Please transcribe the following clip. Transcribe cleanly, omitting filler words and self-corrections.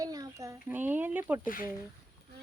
നീയല്ലേ പൊട്ടിച്ചത്?